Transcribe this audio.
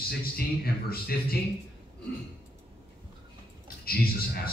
16 and verse 15. Jesus asked.